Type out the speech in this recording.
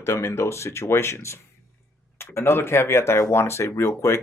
Them in those situations. Another caveat that I want to say real quick.